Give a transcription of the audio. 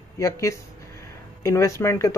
या किस इन्वेस्टमेंट के।